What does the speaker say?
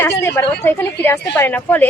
আসতে পারে, অর্থাৎ এখানে ফিরে আসতে পারে না। ফলে।